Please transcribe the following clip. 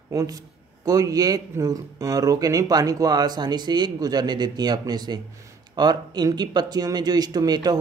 उसको ये रोके नहीं, पानी को आसानी से ये गुजरने देती हैं अपने से। और इनकी पत्तियों में जो स्टोमेटा।